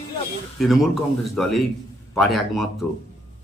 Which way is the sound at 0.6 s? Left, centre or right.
Centre.